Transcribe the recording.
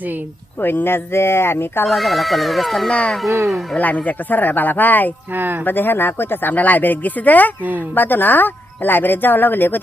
কন্যা যে আমি কালা যাবালা কলেজে গেছিলাম না, এবার আমি যে একটা স্যার বালা ভাই বা দেখে না কইতাছে আমরা লাইব্রেরি গেছি যে বাদ না লাইব্রেরি যাওয়ার লগে।